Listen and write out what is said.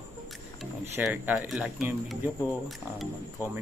Mag-share, like nyo yung video ko, mag-comment.